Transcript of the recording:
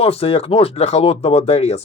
Як нож для холодного дореза.